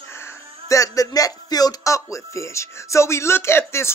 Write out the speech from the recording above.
The net filled up with fish. So we look at this.